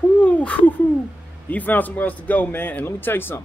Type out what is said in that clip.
Woo, he found somewhere else to go, man. And let me tell you something.